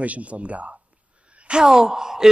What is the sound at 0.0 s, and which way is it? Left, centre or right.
Speech, right.